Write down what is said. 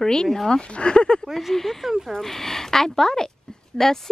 Green, no? Where'd you get them from? I bought it. The